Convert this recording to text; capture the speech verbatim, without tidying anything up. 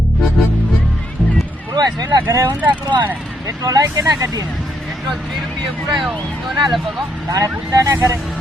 કુરવાય સોયલા ઘરે હુંદા કરવાને પેટ્રોલ આય કે ના ગાડીને? પેટ્રોલ ત્રીસ રૂપિયા પુરાયો તો ના લગભગ હો. તાણે પૂછતા ના કરે.